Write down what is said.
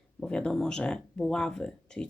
Bo wiadomo, że buławy, czyli